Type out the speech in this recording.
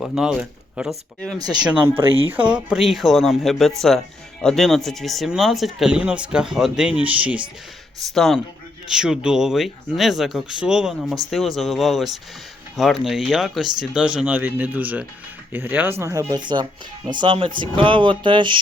Погнали. Дивимося, що нам приїхало. Приїхала нам ГБЦ 1118, Каліновська 1,6. Стан чудовий, не закоксовано, мастило заливалось гарної якості, навіть не дуже і грязна ГБЦ. Но саме цікаво те,